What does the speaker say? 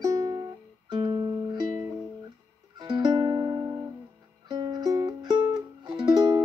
(no speech)